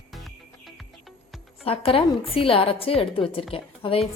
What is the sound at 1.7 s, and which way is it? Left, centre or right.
A woman's voice, left.